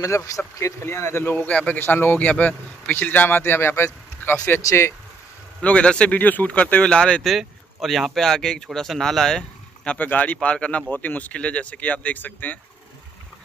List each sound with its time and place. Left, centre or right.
0.0 s speech: left
0.8 s speech: left
1.8 s speech: left
2.1 s speech: left
4.2 s speech: left
4.6 s speech: left
5.6 s speech: centre
6.1 s speech: left
7.2 s speech: centre
9.9 s speech: left